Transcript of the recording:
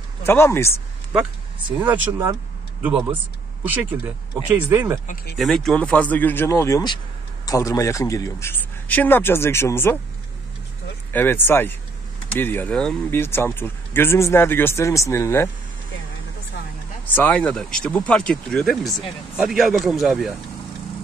Tamam mıyız? Bak senin açından dubamız bu şekilde. Okeyiz değil mi? Okeyiz. Demek ki onu fazla görünce ne oluyormuş? Kaldırıma yakın geliyormuşuz. Şimdi ne yapacağız direksiyonumuzu? Tur. Evet, say. Bir yarım, bir tam tur. Gözümüz nerede, gösterir misin elinle? Diğer aynada, sağ aynada. Sağ aynada. İşte bu park ettiriyor değil mi bizi? Evet. Hadi gel bakalım Rabia.